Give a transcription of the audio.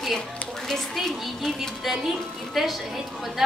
Охрестив її віддалік і теж геть подав.